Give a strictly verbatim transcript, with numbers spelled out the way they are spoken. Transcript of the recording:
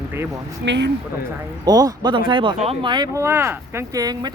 เตะบอล เมน บ่ต้องใส่ โอ้บ่ต้องใส่บ่ ซ้อมไว้เพราะว่ากางเกงไม่